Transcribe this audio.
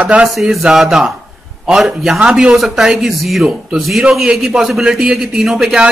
ज्यादा से ज्यादा, और यहां भी हो सकता है कि जीरो, तो जीरो की एक ही पॉसिबिलिटी है कि तीनों पे क्या आ